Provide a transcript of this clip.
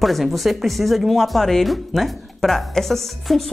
Por exemplo, você precisa de um aparelho, né, para essas funções.